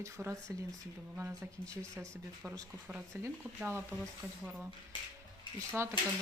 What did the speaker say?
Фурацилін собі, бо в мене закінчився, я собі в порошку фурацилін купляла, полоскать горло. І йшла така.